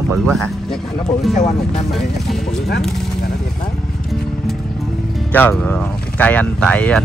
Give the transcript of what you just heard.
Bự quá hả? Nhà cành nó bự, nó quanh một năm rồi, nhà cành nó bự lắm, nhà nó đẹp lắm. Trời ơi, cái cây anh tại anh.